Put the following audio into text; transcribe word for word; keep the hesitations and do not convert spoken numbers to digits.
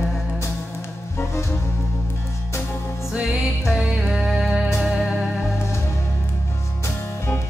Sweet baby.